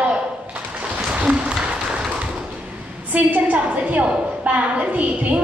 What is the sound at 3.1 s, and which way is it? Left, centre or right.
A woman's voice, right.